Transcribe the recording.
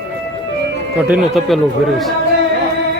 કઢીનું તપેલું ભર્યું છે.